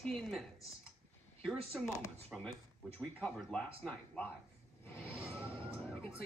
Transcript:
Minutes. Here are some moments from it, which we covered last night live. I can say.